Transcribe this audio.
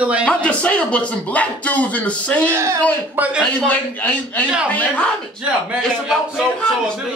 I'm just saying, but some black dudes in the same joint but ain't paying homage. Yeah, man. It's about paying homage.